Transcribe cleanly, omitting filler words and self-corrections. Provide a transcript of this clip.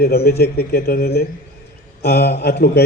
રમે છે ક્રિકેટર, એને આ આટલું કહી.